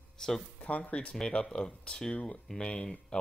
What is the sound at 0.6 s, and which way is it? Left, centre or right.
Speech, left.